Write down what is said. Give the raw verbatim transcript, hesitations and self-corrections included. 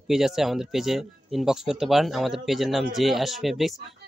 Page আছে, আমাদের পেজে ইনবক্স করতে পারেন। আমাদের পেজের নাম J ash fabrics.